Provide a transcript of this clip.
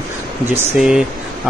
जिससे।